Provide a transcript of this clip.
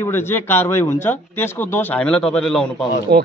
जे कारवाही हुन्छ त्यसको दोष हामीलाई तपाईँले लाउनु पाउनु।